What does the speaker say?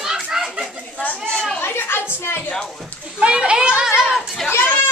Eruit snijden. Ja!